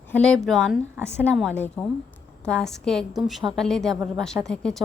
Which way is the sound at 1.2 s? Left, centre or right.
Centre.